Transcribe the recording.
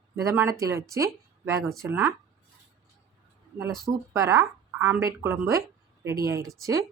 மிதமான தீயில வச்சு வேக வச்சிடலாம். நல்லா சூப்பராக ஆம்லேட் குழம்பு ரெடி ஆயிடுச்சு.